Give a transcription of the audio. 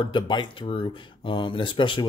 To bite through, and especially with